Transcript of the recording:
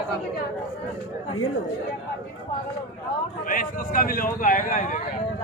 उसका भी लोग आएगा।